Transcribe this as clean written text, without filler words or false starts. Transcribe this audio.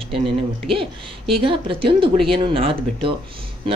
ಅಷ್ಟೇನೆ ಒಟ್ಟಿಗೆ. ಈಗ ಪ್ರತಿಯೊಂದು ಗುಳಿಗೆನೂ ನಾದ್ಬಿಟ್ಟು.